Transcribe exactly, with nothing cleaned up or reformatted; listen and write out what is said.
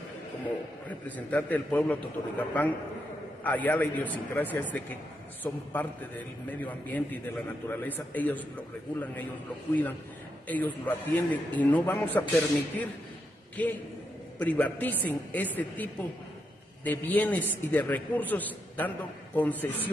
Como representante del pueblo Totonicapán, allá la idiosincrasia es de que son parte del medio ambiente y de la naturaleza, ellos lo regulan, ellos lo cuidan, ellos lo atienden y no vamos a permitir que privaticen este tipo de bienes y de recursos dando concesiones.